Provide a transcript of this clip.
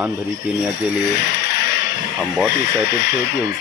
भरी केन्या के लिए। हम बहुत ही एक्साइटेड थे कि उनसे।